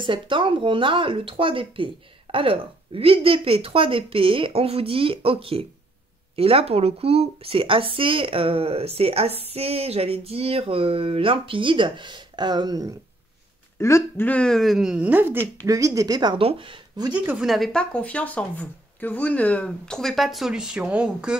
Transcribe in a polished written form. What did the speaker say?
Septembre, on a le 3 d'épée. Alors, 8 d'épée, 3 d'épée, on vous dit OK. Et là, pour le coup, c'est assez, j'allais dire, limpide. Le 8 d'épée, pardon, vous dit que vous n'avez pas confiance en vous, que vous ne trouvez pas de solution ou que